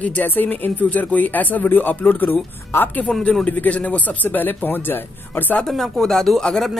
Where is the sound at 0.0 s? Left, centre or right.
Left.